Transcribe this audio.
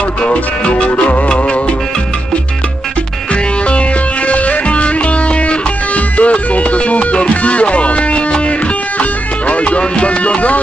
Hagas llorar. Eso, Jesús García. Ay, ay, ay, ay, ay.